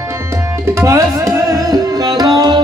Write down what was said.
بست۔